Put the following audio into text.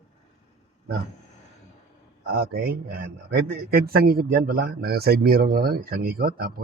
Na. Okay, yan. Kahit isang ikot dyan pala, naka side mirror na lang, isang ikot, tapos.